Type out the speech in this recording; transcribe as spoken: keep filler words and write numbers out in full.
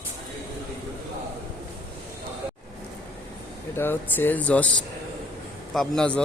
এটা হচ্ছে জজ, পাবনা জজ।